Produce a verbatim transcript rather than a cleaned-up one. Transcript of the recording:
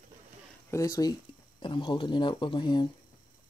For this week, and I'm holding it up with my hand.